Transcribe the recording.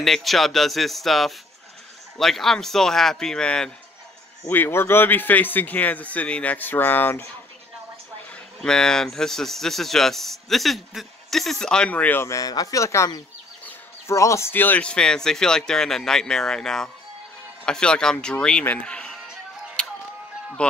Nick Chubb does his stuff. Like, I'm so happy, man. We're going to be facing Kansas City next round. Man, this is unreal, man. I feel like for all Steelers fans, they feel like they're in a nightmare right now. I feel like I'm dreaming. But